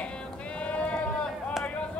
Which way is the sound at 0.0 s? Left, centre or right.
Left.